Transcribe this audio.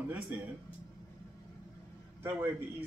On this end. That way it'd be easy.